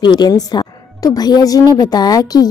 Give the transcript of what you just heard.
Experience था। तो भैया जी ने बताया कि।